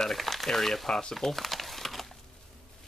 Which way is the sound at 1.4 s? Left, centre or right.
Centre.